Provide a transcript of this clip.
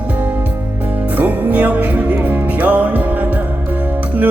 풍력 하늘 별 하나.